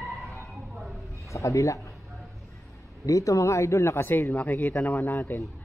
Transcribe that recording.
Sa kabila. Dito mga idol, naka-sale, makikita naman natin.